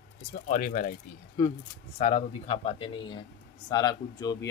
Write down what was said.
इसमें और भी वैरायटी है, सारा तो दिखा पाते नहीं है, सारा कुछ जो भी।